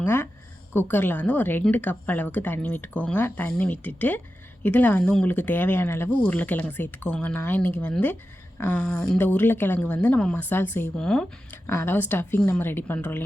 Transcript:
குக்கரில் வந்து ஒரு 2 கப் அளவுக்கு தண்ணி விட்டுக்கோங்க. தண்ணி விட்டுட்டு இதில் வந்து உங்களுக்கு தேவையான அளவு உருளைக்கிழங்கு சேர்த்துக்கோங்க. நான் இன்றைக்கி வந்து இந்த உருளைக்கிழங்கு வந்து நம்ம மசால் செய்வோம், அதாவது ஸ்டஃபிங் நம்ம ரெடி பண்ணுறோம்.